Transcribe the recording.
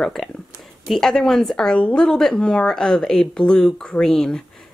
Broken. The other ones are a little bit more of a blue-green.